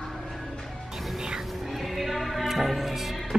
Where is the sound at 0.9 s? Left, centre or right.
Centre.